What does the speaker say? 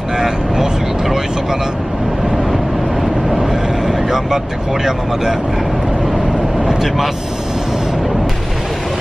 ね。もうすぐ黒磯かな。頑張って郡山まで行ってみます。